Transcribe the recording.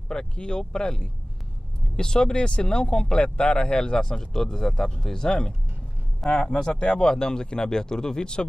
Para aqui ou para ali. E sobre esse não completar a realização de todas as etapas do exame, nós até abordamos aqui na abertura do vídeo sobre